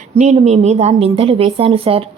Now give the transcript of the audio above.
నేను మీ మీద నిందలు వేశాను సార్.